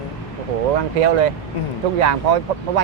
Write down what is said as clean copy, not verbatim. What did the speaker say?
โอ้โหมันเพี้ยวเลย ทุกอย่างเพราะว่า